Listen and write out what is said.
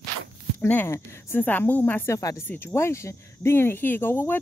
Now, since I moved myself out of the situation, then here go, well, what